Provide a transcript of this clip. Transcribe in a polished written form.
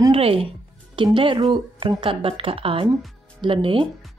Hynrei kin leh ruh ryngkat bad ka aiñ lane.